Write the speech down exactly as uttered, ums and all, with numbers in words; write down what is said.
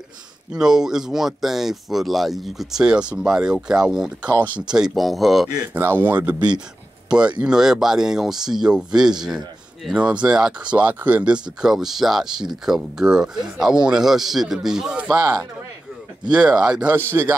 You know, it's one thing for like you could tell somebody, okay, I want the caution tape on her, Yeah. and I want it to be, but you know, everybody ain't gonna see your vision. You know what I'm saying? I, so I couldn't, this the cover shot, she the cover girl. I wanted her shit to be fire. Yeah, I, her shit got.